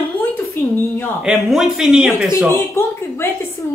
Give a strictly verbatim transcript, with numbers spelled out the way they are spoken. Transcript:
Muito fininho, ó. É muito fininha, pessoal. muito Fininho. Como que aguenta esse